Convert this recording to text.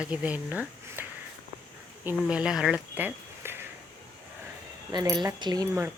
ಆಗಿದೆ. ಇನ್ಮೇಲೆ ಅರಳುತ್ತೆ. ನಾನೆಲ್ಲ ಕ್ಲೀನ್.